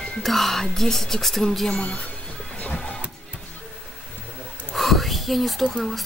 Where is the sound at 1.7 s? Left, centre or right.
Centre.